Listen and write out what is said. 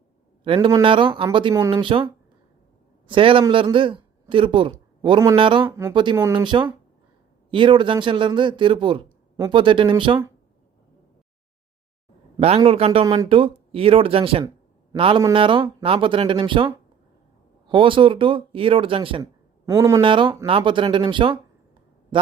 2 மணி நேரம் 53 நிமிஷம். சேலம்லேருந்து திருப்பூர் 1 மணி நேரம் 33 நிமிஷம். ஈரோடு ஜங்ஷன்லேருந்து திருப்பூர் 38 நிமிஷம். Bangalore cantonment to Erode junction 4 மணி நேரம் 42 நிமிஷம். ஹோசூர் டு ஈரோடு ஜங்ஷன் 3 மணி நேரம் 42 நிமிஷம்.